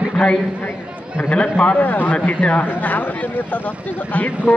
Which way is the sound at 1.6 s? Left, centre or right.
Left.